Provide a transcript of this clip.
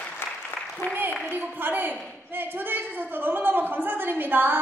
동해 그리고 바램 네, 초대해주셔서 너무너무 감사드립니다.